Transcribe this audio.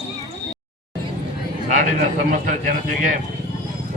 ನಾಡಿನ ಸಮಸ್ತ ಜನತೆಗೆ.